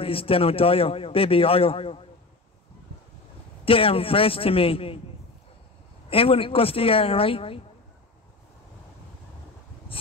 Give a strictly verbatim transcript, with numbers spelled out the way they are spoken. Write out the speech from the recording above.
Is Deno Doyle, Baby Oil. They are fresh to me. Everyone goes the right?